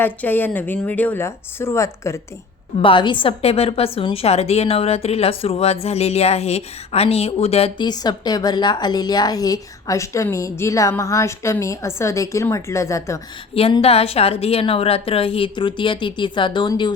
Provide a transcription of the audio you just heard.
आजच्या या नवीन व्हिडिओला सुरुवात करते. 22 सप्टेंबरपासून शारदीय नवरात्रीला सुरुवात झालेली आहे आणि उद्या 30 सप्टेंबरला आलेली आहे अष्टमी, जिला महाअष्टमी असं देखील म्हटलं जातं. यंदा शारदीय नवरात्र ही तृतीय तिथीचा 2 दिवस.